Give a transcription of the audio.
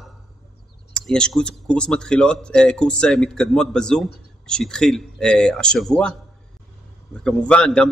יש קורס מתחילות, קורס מתקדמות בזום שהתחיל השבוע, וכמובן גם.